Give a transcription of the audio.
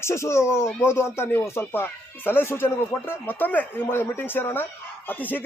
ರಕ್ಷಿಸಬಹುದು ಅಂತ ನೀವು ಸ್ವಲ್ಪ ಸಲಹೆ ಸೂಚನೆಗಳು ಕೊಟ್ಟರೆ ಮತ್ತೊಮ್ಮೆ ಈ ಮೀಟಿಂಗ್ ಸೇರೋಣ ಅತಿ ಶೀಘ್ರ.